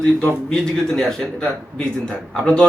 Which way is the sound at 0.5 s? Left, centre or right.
Centre.